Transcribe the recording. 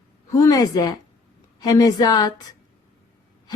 Humeze, hemezat.